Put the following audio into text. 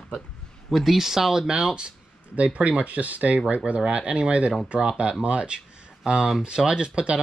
But with these solid mounts, they pretty much just stay right where they're at anyway. They don't drop that much. So I just put that